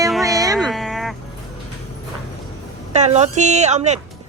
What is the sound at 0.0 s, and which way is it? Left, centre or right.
Music, centre.